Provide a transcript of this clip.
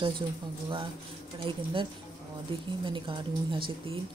कढ़ाई के अंदर। और देखिए मैं निकाल रही हूँ यहाँ से तेल।